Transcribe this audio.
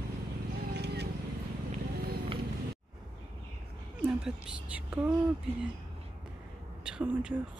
На, подписчико, бинед, чӣ ҷои.